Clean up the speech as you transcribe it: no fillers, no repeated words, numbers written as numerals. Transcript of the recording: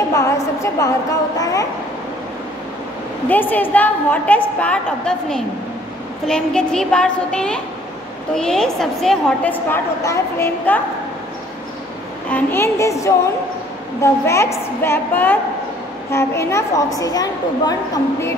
बाहर, सबसे बाहर का होता है। This is the hottest part of the flame. Flame के थ्री पार्ट्स होते हैं, तो ये सबसे हॉटेस्ट पार्ट होता है फ्लेम का। And in this zone the wax vapour have enough oxygen to burn complete.